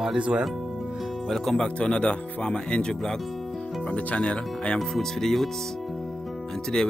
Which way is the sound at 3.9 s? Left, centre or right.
Left.